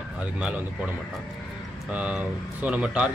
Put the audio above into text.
அதுக்கு மேலே வந்து போட மாட்டான். ஸோ நம்ம டார்கெட்.